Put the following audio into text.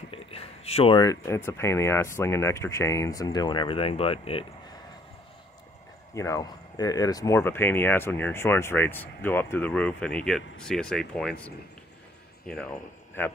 Sure, it's a pain in the ass slinging extra chains and doing everything, but it is more of a pain in the ass when your insurance rates go up through the roof and you get CSA points and, you know, have